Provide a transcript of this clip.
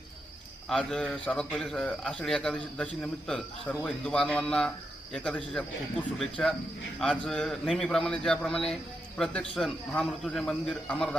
आज सर्वात पहिले आषाढी एकादशीनिमित्त सर्व हिंदू बांधवांना एकादशीच्या खूप खूप शुभेच्छा. आज नेहमीप्रमाणे ज्याप्रमाणे प्रत्येक सण महामृत्युंजय मंदिर अमरधाम.